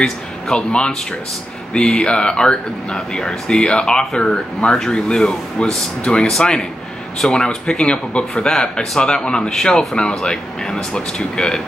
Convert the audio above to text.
Called Monstress. The author Marjorie Liu was doing a signing. So when I was picking up a book for that, I saw that one on the shelf and I was like, man, this looks too good.